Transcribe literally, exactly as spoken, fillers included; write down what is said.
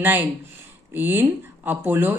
Nine in Apollo.